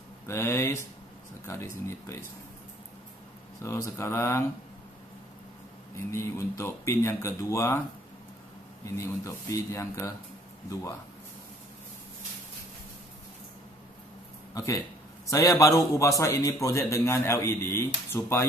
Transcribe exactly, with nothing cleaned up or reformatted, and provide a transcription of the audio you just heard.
Paste, sekali sini paste. So sekarang ini untuk pin yang kedua, ini untuk pin yang kedua. Okey, saya baru ubah suai ini projek dengan L E D supaya